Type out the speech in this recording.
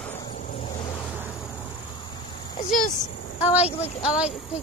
It's just, I like.